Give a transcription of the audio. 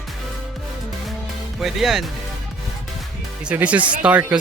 Pwede yan. So this is Star.